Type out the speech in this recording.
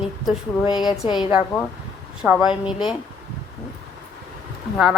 নৃত্য শুরু হয়ে গেছে। এই দেখো সবাই মিলে। আর।